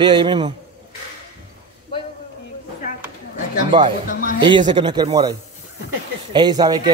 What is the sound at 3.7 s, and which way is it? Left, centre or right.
A man's voice, centre.